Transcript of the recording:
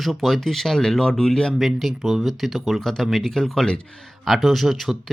1835 সালে Lord William Bentinck প্রবর্তিত Kolkata medical college 1836।